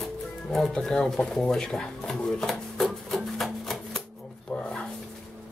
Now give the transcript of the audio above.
Вот такая упаковочка будет. Опа.